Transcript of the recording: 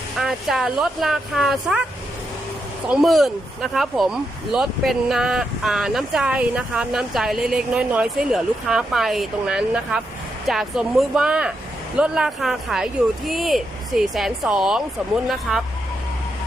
อาจจะลดราคาสัก 20,000นะครับผมลดเป็น น้ำใจนะครับน้ำใจเล็กๆน้อยๆช่วยเหลือลูกค้าไปตรงนั้นนะครับ จากสมมุติว่าลดราคาขายอยู่ที่ 420,000สมมุตินะครับ